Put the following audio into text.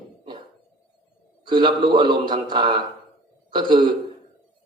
เนี่ย คือรับรู้อารมณ์ทางตา ก็คือ